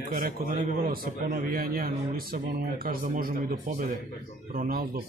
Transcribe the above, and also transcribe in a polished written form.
Ko je rekao da ne bi voleo da se ponovi 1-1 u Lisabonu, on kaže da možemo i do pobede. Ronaldo.